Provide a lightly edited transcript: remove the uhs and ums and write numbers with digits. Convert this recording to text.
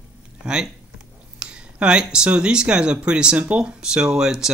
All right, so these guys are pretty simple. So it's